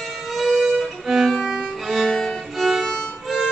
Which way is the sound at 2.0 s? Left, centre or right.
Centre.